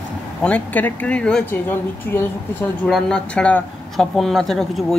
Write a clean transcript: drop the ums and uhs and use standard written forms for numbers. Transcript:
অনেক ক্যারেক্টারই রয়েছে, যেমন বিচ্ছু জাদুশক্তি ছাড়া, জোড়ানাথ ছাড়া স্বপননাথেরও কিছু বই।